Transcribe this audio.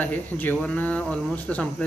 आहे. जेवण ऑलमोस्ट संपलं.